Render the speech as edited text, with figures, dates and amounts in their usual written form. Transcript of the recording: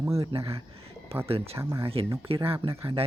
มืดนะคะ พอตื่นเช้ามาเห็นนกพิราบนะคะได้